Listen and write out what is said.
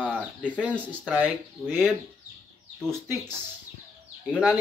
Defense strike with two sticks. Ingon ani.